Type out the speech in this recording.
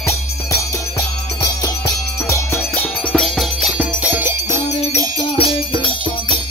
Hare Krishna, Hare Krishna.